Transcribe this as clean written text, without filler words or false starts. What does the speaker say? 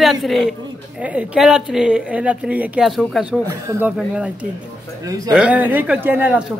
La actriz, que la actriz, es la actriz, que azúcar, azúcar, son dos enfermedades distintas. ¿Eh? Federico tiene el azúcar.